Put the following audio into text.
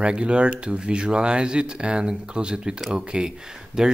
Regular to visualize it and close it with OK. There.